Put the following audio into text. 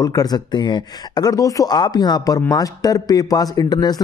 कर सकते हैं। अगर दोस्तों आप यहाँ पर मास्टर पे पास इंटरनेशनल।